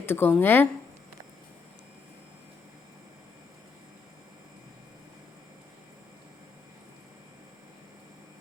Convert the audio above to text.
சேர்த்துக்கோங்க.